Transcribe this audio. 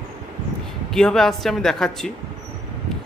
কীভাবে আসছে আমি দেখাচ্ছি।